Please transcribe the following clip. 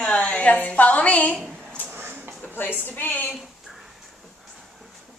Yes, follow me. The place to be.